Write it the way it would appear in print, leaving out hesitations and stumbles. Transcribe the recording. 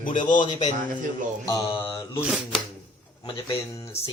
Blue Devil นี่เป็น มากระทืบโลง รุ่นมันจะเป็น